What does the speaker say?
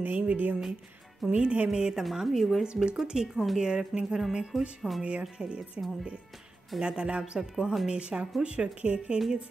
नई वीडियो में। उम्मीद है मेरे तमाम व्यूअर्स बिल्कुल ठीक होंगे और अपने घरों में खुश होंगे और खैरियत से होंगे। अल्लाह ताला आप सबको हमेशा खुश रखे, खैरियत।